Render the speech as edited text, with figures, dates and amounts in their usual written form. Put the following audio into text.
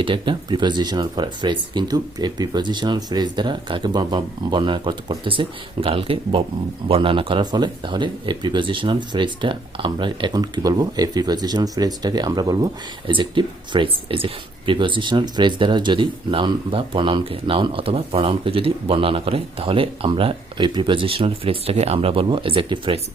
এটা একটা prepositional phrase, কিন্তু এই প্রিপোজিশনাল ফ্রেজ দ্বারা কাকে বর্ণনা করতেছে? গার্লকে বর্ণনা করার ফলে তাহলে এই প্রিপোজিশনাল ফ্রেজটা আমরা এখন কি বলবো? এই প্রিপোজিশনাল ফ্রেজটাকে আমরা বলবো adjective phrase. Prepositional phrase দ্বারা যদি নাউন বা প্রনাউনকে, নাউন অথবা প্রনাউনকে যদি বর্ণনা করে, তাহলে আমরা ওই প্রিপোজিশনাল ফ্রেজটাকে আমরা বলবো অ্যাডজেক্টিভ ফ্রেজ।